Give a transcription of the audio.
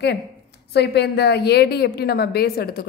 Okay, so இப்போ இந்த ஏடி எப்படி நம்ம பேஸ் எடுத்துக்கிட்டோம்.